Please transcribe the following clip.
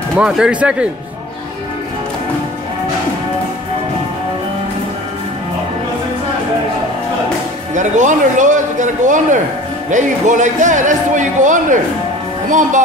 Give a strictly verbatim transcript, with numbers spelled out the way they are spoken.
Come on, thirty seconds. You gotta go under, Louis. You gotta go under. There you go like that. That's the way you go under. Come on, Bob.